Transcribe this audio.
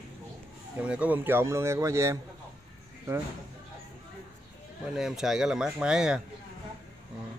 Dòng này có bơm trộn luôn nha các bác chị em. Đó. Mấy anh em xài rất là mát máy nha. Ừ.